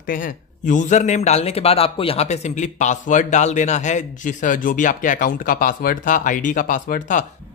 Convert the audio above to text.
हैं। User name डालने के बाद आपको यहाँ पे सिंपली पासवर्ड डाल देना है, जो भी आपके अकाउंट का पासवर्ड था, आईडी का पासवर्ड था।